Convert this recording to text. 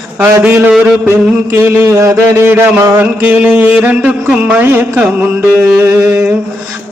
அதில் ஒரு பெண் கிளி, அதனிடம் ஆண் கிளி, இரண்டுக்கும் மயக்கம் உண்டு.